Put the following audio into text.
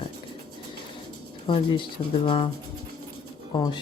22, 8.